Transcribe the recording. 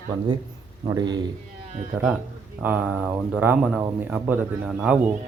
ಬಂದ್ವಿ. ನೋಡಿ, ಈ ಥರ ಒಂದು ರಾಮನವಮಿ ಹಬ್ಬದ ದಿನ ನಾವು.